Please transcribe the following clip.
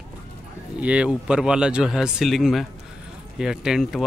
ये ऊपर वाला जो है सीलिंग में, ये टेंट।